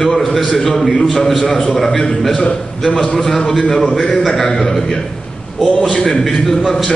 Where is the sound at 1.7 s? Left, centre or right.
Centre.